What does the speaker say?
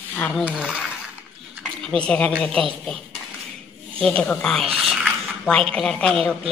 Army jeep, अभी इसे रख देते हैं इस पे। ये देखो guys, white colour का एरोप्लेन।